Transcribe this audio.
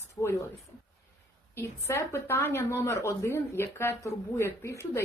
Створювалися. І це питання номер один, яке турбує тих людей,